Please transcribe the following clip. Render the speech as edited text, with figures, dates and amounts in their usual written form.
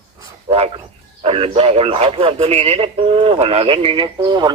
ว่าอันบอกกันเอาเพื่อนตัวนี้นี่ได้ปูมันนะตัวนี้นี่ปูมัน